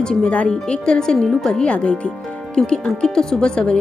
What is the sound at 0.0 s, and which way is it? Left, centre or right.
Speech, centre.